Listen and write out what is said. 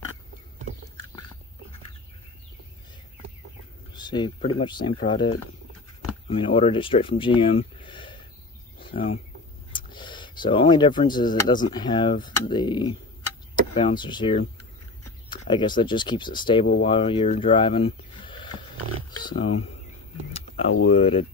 See, pretty much same product. I mean, I ordered it straight from GM. So only difference is it doesn't have the bouncers here. I guess that just keeps it stable while you're driving. So I would